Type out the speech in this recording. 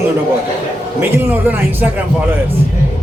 ఉండకపోవచ్చు. మిగిలిన వాళ్ళు నా ఇన్స్టాగ్రామ్ ఫాలోయర్స్.